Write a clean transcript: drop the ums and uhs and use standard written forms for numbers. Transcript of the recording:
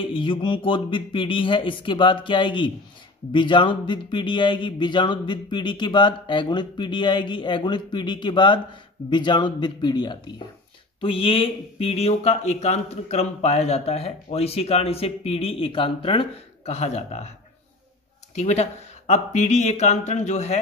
युग्मकोद्भिद पीढ़ी है, इसके बाद क्या आएगी? बीजाणुद्भिद पीढ़ी आएगी। बीजाणुद्भिद पीढ़ी के बाद अगुणित पीढ़ी आएगी, अगुणित पीढ़ी के बाद बीजाणुद्भिद पीढ़ी आती है। तो ये पीढ़ियों का एकांतरण क्रम पाया जाता है और इसी कारण इसे पीढ़ी एकांतरण कहा जाता है। ठीक बेटा, अब पीढ़ी एकांतरण जो है